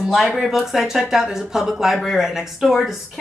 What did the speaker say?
Library books I checked out. There's a public library right next door. Just